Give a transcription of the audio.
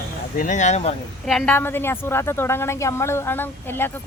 അതിനെ ഞാനും പറഞ്ഞു. രണ്ടാമതിനി അസൂറാത്ത തുടങ്ങണമെങ്കിൽ നമ്മൾ ആണ് എല്ലാവർക്കും.